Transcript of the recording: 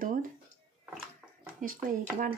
दूध। इसको एक बार।